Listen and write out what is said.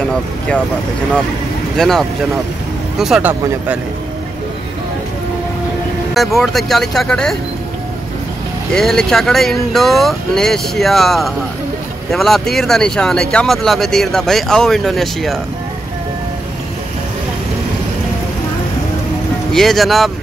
जनाब क्या बात है जनाब, जनाब जनाब तुसा टप वञो पहले। बोर्ड ते क्या लिखा खड़े? ये लिखा खड़े इंडोनेशिया, ते वाला तीर दा निशान है। क्या मतलब है तीर दा भाई? आओ इंडोनेशिया। ये जनाब।